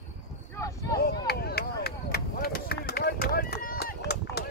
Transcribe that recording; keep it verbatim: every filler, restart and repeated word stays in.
Ajmo širi, ajde, ajde!